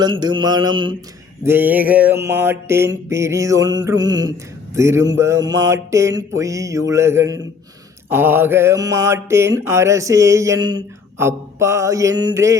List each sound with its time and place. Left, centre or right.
0.0 s mantra: centre
1.5 s mantra: centre